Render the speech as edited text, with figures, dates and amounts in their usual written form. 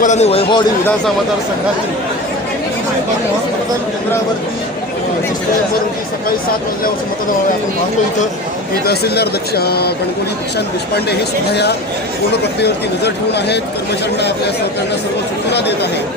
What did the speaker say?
आणि वैभववाडी विधानसभा मतदारसंघातील 332 मतदान केंद्रावरती 20 नोव्हेंबर रोजी सकाळी 7 वाजल्यापासून मतदान होणार आहे. आपण पाहतो इथं की तहसीलदार कणकवली दीक्षांत देशपांडे हे सुद्धा या पूर्ण प्रक्रियेवरती नजर ठेवून आहेत. कर्मचाऱ्यांना, आपल्या सहकाऱ्यांना सर्व सूचना देत आहे.